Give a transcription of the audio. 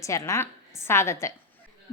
வச்சிடலாம் சாதத்தை.